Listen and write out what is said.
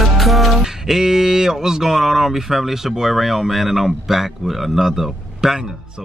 Hey, what's going on, Army family? It's your boy Rayon, man, and I'm back with another banger. So